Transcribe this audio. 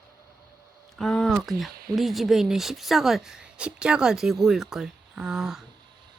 아, 그냥 우리 집에 있는 십자가 들고 올걸. 아.